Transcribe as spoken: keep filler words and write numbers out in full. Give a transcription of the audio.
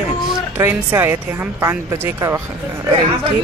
Train से आए थे हम, पाँच बजे का रेल थी।